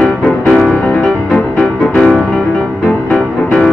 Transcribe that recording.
(no speech)